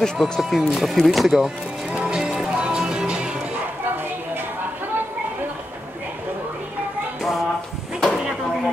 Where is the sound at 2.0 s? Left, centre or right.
Centre.